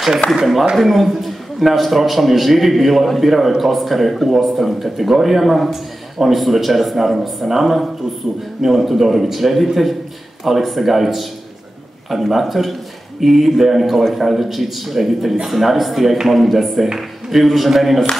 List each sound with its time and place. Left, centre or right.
0.7 s a man's voice: centre